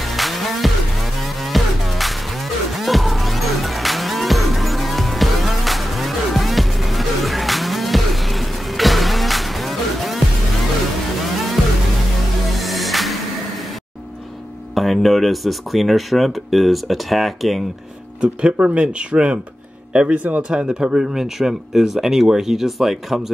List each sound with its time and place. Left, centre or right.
0.1 s music: centre
11.6 s music: centre
14.8 s speech: centre
18.2 s speech: right; by 23.3 s centre